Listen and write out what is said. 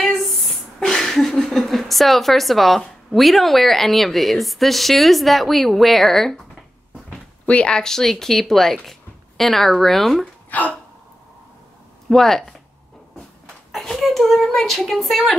So first of all, we don't wear any of these. The shoes that we wear, we actually keep in our room. What? I think I delivered my chicken sandwich.